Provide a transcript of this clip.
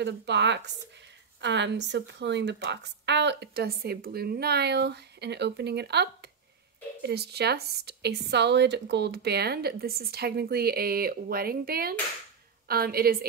The box, so pulling the box out, it does say Blue Nile, and opening it up, it is just a solid gold band. This is technically a wedding band. It is a